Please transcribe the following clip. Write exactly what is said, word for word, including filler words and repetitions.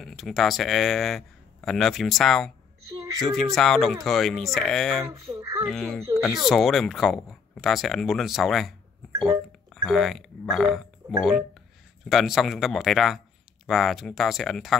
Chúng ta sẽ ấn phím sao, giữ phím sao, đồng thời mình sẽ ấn số để mật khẩu. Chúng ta sẽ ấn bốn lần sáu này, một, hai, ba, bốn. Chúng ta ấn xong chúng ta bỏ tay ra và chúng ta sẽ ấn thăng.